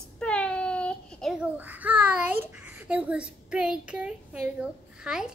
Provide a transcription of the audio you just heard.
Spray, and we go hide, and we go sprinkle, and we go hide.